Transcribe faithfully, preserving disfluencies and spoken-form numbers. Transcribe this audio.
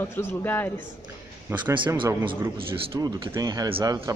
Outros lugares? Nós conhecemos alguns grupos de estudo que têm realizado trabalhos.